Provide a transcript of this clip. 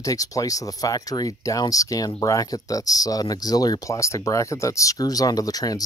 It takes place of the factory downscan bracket. That's an auxiliary plastic bracket that screws onto the